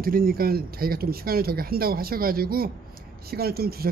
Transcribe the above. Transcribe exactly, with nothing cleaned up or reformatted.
드리니까 자기가 좀 시간을 저기 한다고 하셔가지고 시간을 좀 주셨.